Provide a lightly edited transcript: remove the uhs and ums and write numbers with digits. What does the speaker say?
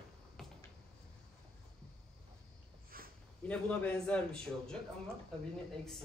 Yine buna benzer bir şey olacak ama tabii eksi.